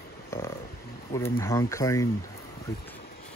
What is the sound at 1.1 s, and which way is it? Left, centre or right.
Speech, centre.